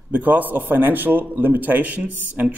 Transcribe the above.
Because of financial limitations and